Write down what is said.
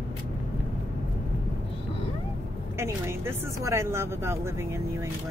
Anyway, this is what I love about living in New England.